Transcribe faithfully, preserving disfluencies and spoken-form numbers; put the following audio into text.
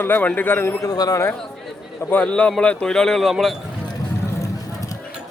വണ്ടിക്കാരെ നിയമിക്കുന്ന സ്ഥലമാണ്. അപ്പോൾ എല്ലാം നമ്മളെ തൊഴിലാളികൾ നമ്മളെ.